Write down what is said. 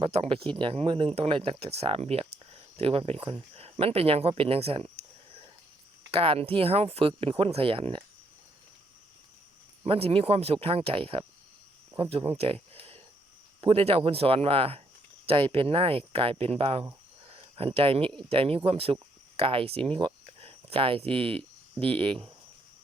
บ่ต้องไปคิดหยัง มื้อหนึ่งต้องได้จักสามเวียก ถือว่าเป็นคน มันเป็นหยังค่อยเป็นจั่งซั้น การที่เฮาฝึกเป็นคนขยันเนี่ย มันสิมีความสุขทางใจครับ ความสุขทางใจ พุทธเจ้าเพิ่นสอนว่า ใจเป็นนาย กายเป็นบ่าว คันใจมีความสุข กายสิดีเอง